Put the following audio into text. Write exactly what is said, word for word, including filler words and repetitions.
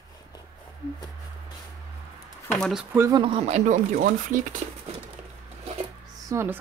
Bevor mir das Pulver noch am Ende um die Ohren fliegt. So, das